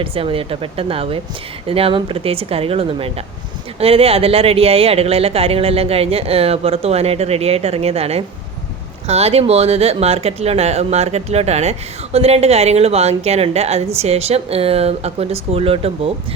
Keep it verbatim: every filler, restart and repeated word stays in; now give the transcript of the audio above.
അടിച്ചാൽ മതി കേട്ടോ, പെട്ടെന്നാവുകയും. ഇതിനാകുമ്പം പ്രത്യേകിച്ച് കറികളൊന്നും വേണ്ട. അങ്ങനെ ദേ അതെല്ലാം റെഡിയായി. അടുക്കളയിലെ കാര്യങ്ങളെല്ലാം കഴിഞ്ഞ് പുറത്ത് പോകാനായിട്ട് റെഡിയായിട്ട് ഇറങ്ങിയതാണ്. ആദ്യം പോകുന്നത് മാർക്കറ്റിലോട്ടാണ് മാർക്കറ്റിലോട്ടാണ്. ഒന്ന് രണ്ട് കാര്യങ്ങൾ വാങ്ങിക്കാനുണ്ട്. അതിന് ശേഷം അക്കുവിന്റെ സ്കൂളിലോട്ടും പോകും.